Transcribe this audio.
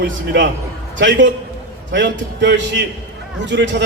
있습니다. 자, 이곳 자연특별시 무주를 찾아.